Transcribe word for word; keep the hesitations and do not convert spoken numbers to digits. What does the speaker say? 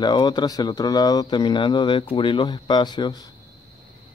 La otra hacia el otro lado, terminando de cubrir los espacios.